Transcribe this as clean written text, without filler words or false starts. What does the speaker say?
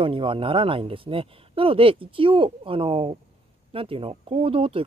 にはならないんですね。なので、一応、なんていうの、行動という